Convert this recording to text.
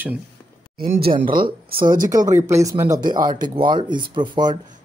In general, surgical replacement of the aortic valve is preferred.